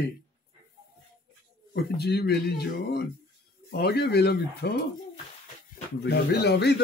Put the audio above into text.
او جی میری جان، آ گیا ویلا مٹھا۔ لے بئی، لے بئی۔